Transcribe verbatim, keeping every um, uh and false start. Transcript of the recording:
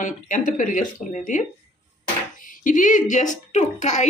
ఎంత పెరుగు వేసుకోలేదు. ఇది జస్ట్ ఒక.